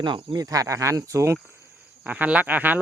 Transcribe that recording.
น้องมีธาตุอาหารสูง อาหารหลักอาหาร